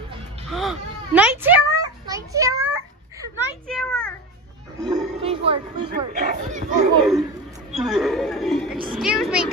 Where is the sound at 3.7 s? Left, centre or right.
Centre.